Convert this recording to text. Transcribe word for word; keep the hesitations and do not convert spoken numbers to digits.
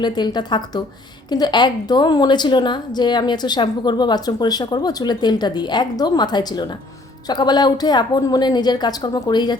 তেলটা থাকতো, কিন্তু একদম মনে ছিল না যে আমি আজকে শ্যাম্পু করবো, বাথরুম পরিষ্কার করবো, চুলে তেলটা দিই, একদম মাথায় ছিল না। সকালবেলা উঠে আপন মনে নিজের কাজকর্ম করেই যাচ্ছি।